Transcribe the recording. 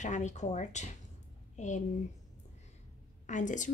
Crammie cord, and it's